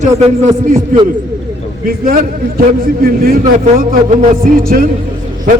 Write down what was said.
Verilmesini istiyoruz. Bizler ülkemizin birliği, refahı kalkınması için.